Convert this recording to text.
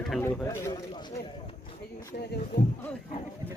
ઠંડુ હોય.